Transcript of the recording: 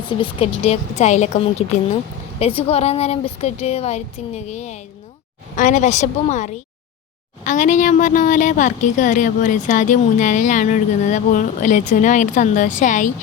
ബിസ്ക്കറ്റിന്റെ ചായയിലൊക്കെ മുക്കി തിന്നു. ലച്ചു കുറേ നേരം ബിസ്ക്കറ്റ് വാരി തിന്നുകയായിരുന്നു. അങ്ങനെ വിശപ്പ് മാറി. അങ്ങനെ ഞാൻ പറഞ്ഞ പോലെ പാർക്കിൽ കയറിയപ്പോൾ ലച്ചു ആദ്യം ഊഞ്ഞാലിലാണ് ഒഴുകുന്നത്. അപ്പോൾ ലച്ചുവിന് ഭയങ്കര സന്തോഷമായി.